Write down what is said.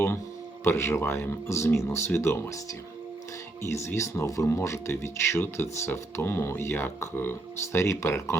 Переживаємо зміну свідомості. І, звісно, ви можете відчути це в тому, як старі переконання.